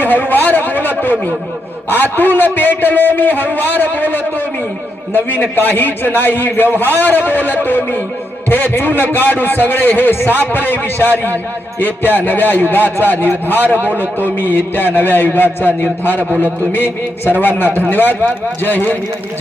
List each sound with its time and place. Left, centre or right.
0.0 s a man's voice: left
1.9 s a man's voice: left